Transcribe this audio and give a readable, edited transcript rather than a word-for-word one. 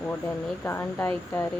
உடனே காண்டாயிட்டாரு.